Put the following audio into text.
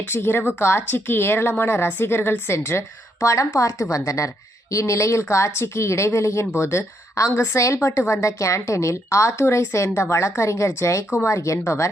நேற்று இரவு காட்சிக்கு ஏராளமான ரசிகர்கள் சென்று படம் பார்த்து வந்தனர். இந்நிலையில் காட்சிக்கு இடைவெளியின் போது அங்கு செயல்பட்டு வந்த கேன்டீனில் ஆத்தூரை சேர்ந்த வழக்கறிஞர் ஜெயக்குமார் என்பவர்.